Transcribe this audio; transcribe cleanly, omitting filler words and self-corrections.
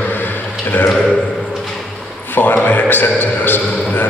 You know, finally accepted us and